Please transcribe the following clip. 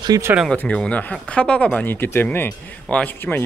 수입 차량 같은 경우는 카바가 많이 있기 때문에 아쉽지만.